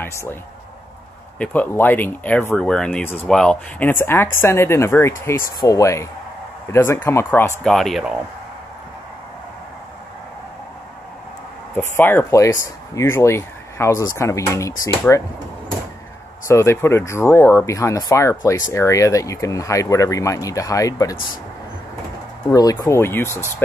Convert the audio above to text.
Nicely. They put lighting everywhere in these as well, and it's accented in a very tasteful way. It doesn't come across gaudy at all. The fireplace usually houses kind of a unique secret. So they put a drawer behind the fireplace area that you can hide whatever you might need to hide, but it's really cool use of space.